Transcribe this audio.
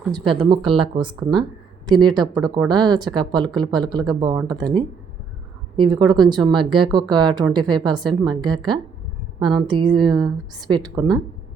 కొంచెం పెద్ద ముక్కల్లా కోసుకున్నా, తినేటప్పుడు కూడా చక్కగా పలుకులు పలుకులుగా బాగుంటుందని. ఇవి కూడా కొంచెం మగ్గాక ఒక 25% మగ్గాక మనం తీసి పెట్టుకున్న.